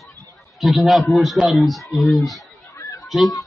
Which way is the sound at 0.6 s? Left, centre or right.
Centre.